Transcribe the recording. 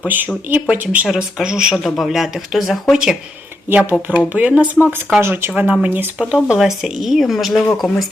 Пощу і потім ще розкажу, що додати. Хто захоче, я попробую на смак, скажу, чи вона мені сподобалася і, можливо, комусь.